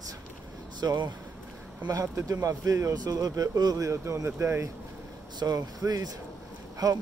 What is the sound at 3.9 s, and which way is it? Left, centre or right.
Speech, right.